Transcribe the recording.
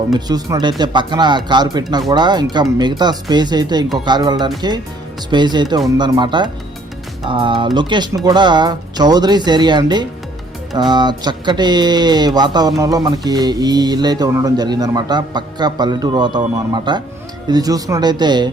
మీరు చూసుకున్నట్టయితే పక్కన కారు పెట్టినా కూడా ఇంకా మిగతా స్పేస్ అయితే ఇంకో కారు వెళ్ళడానికి స్పేస్ అయితే ఉందన్నమాట. లొకేషన్ కూడా చౌదరీస్ ఏరియా అండి. చక్కటి వాతావరణంలో మనకి ఈ ఇల్లు అయితే ఉండడం జరిగిందనమాట. పక్కా పల్లెటూరు వాతావరణం అనమాట. ఇది చూసుకున్నట్టయితే.